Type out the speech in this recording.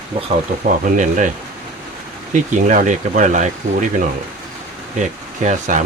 บ่เข้าตัวพ่อเพิ่นเน้นเลย ที่จริงแล้วเลขก็บ่ได้หลายคู่ที่พี่น้อง เลขแค่สาม